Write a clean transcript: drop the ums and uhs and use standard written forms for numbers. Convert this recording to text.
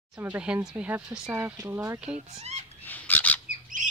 Some of the hens we have for sale for the lorikeets.